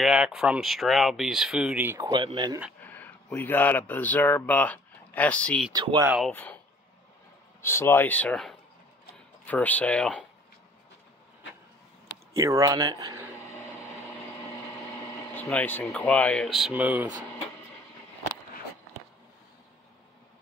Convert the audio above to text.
Jack from Straube's Food Equipment. We got a Bizerba SE12 slicer for sale. You run it. It's nice and quiet, smooth.